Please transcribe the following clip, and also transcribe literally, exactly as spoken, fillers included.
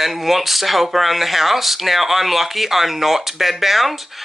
And wants to help around the house. Now, I'm lucky I'm not bedbound.